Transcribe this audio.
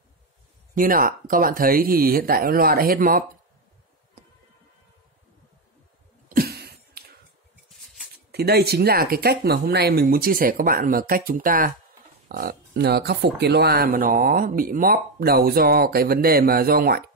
Như nào các bạn thấy thì hiện tại loa đã hết móp. Thì đây chính là cái cách mà hôm nay mình muốn chia sẻ các bạn, mà cách chúng ta khắc phục cái loa mà nó bị móp đầu do cái vấn đề mà do ngoại.